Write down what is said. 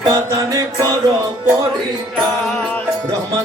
উপাদানে কর পরিত্রাণ। রহমান।